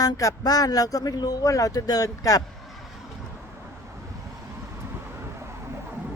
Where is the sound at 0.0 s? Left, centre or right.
Left.